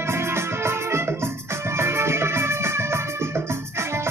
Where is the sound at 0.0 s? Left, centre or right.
Right.